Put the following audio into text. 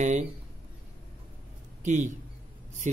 की।